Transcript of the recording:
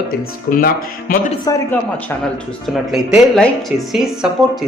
తెలుసుకుందాం. మొదటిసారిగా మా ఛానల్ చూస్తున్నట్లయితే లైక్ చేసి సపోర్ట్.